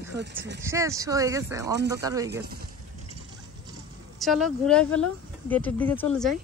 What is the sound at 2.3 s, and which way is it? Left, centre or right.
Speech, right.